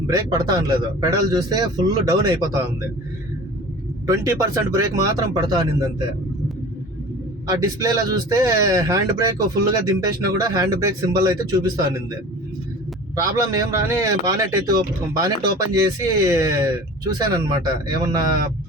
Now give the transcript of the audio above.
Break పడతా అనలేదు. Pedal చూస్తే ఫుల్ డౌన్ అయిపోతా ఉంది. 20% బ్రేక్ మాత్రం పడతా అనింది అంతే. ఆ డిస్ప్లేలో చూస్తే హ్యాండ్ బ్రేక్ ఫుల్గా దింపేసినా కూడా hand brake symbol అయితే చూపిస్తా అనింది. ప్రాబ్లం ఏం రాని బానెట్ ఓపెన్ చేసి చూశాను అనమాట. ఏమన్నా.